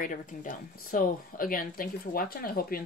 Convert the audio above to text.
Write everything down. So again, thank you for watching. I hope you